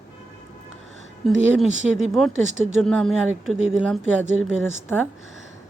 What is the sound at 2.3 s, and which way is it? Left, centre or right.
Speech, right.